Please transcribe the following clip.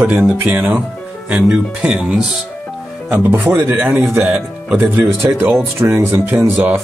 Put in the piano and new pins. But before they did any of that, what they have to do is take the old strings and pins off.